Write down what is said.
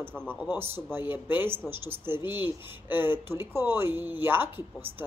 Nad vama. Ova osoba je besna što ste vi toliko jaki postali.